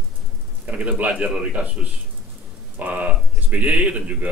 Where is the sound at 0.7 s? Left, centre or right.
Right.